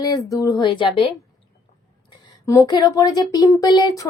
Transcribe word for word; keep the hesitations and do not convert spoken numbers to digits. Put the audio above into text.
দূর হয়ে যাবে। মুখের ওপরে যে পিম্পলের।